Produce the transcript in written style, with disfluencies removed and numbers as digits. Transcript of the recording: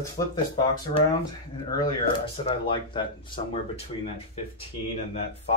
Let's flip this box around. And earlier I said I liked that somewhere between that 15 and that 5.